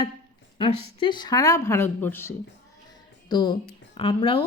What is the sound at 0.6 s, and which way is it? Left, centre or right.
Speech, left.